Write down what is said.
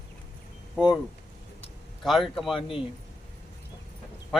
పోరు కార్యక్రమాన్ని.